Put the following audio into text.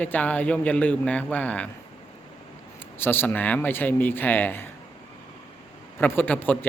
จะโยมอย่าลืมนะว่า ศาสนาไม่ใช่มีแค่ พระพุทธพจน์